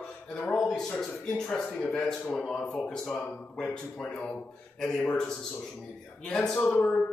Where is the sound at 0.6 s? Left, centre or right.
Centre.